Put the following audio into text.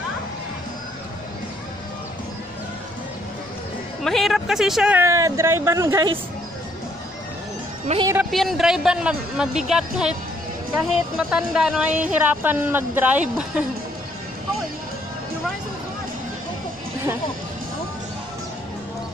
Mahirap kasi siya drive-an, guys. Mahirap yan drive-an, mabigat kahit matanda, no, mahihirapan mag-drive.